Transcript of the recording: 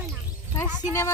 Cinema.